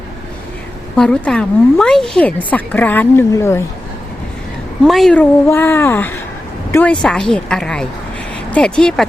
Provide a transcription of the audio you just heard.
วารุตาไม่เห็นสักร้านหนึ่งเลย ไม่รู้ว่า ด้วยสาเหตุอะไร แต่ที่ประ